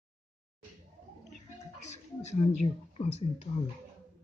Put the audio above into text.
35% アグリー。